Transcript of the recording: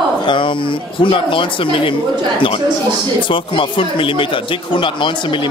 119 mm, 12,5 mm dick, 119 mm.